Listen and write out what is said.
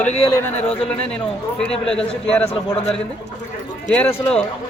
తొలగియలేననే రోజుల్లోనే నేను టీడీపీలో కలిసి టీఆర్ఎస్లో పోవడం జరిగింది. టీఆర్ఎస్లో